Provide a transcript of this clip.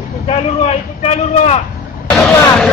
Ikut jalur, Wak, ikut jalur, Wak.